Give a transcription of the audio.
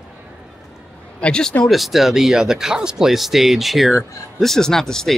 I just noticed the cosplay stage here. This is not the stage.